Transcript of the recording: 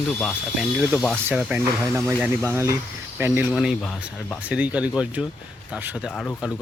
কিন্তু বাঁশ, আর প্যান্ডেলে তো বাঁশ ছাড়া প্যান্ডেল হয় না, আমরা জানি বাঙালি প্যান্ডেল মানেই বাঁশ। আর বাঁশেরই কারুকার্য, তার সাথে আরও কারুকার্য।